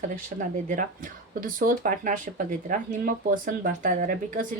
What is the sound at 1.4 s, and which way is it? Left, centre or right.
Speech, right.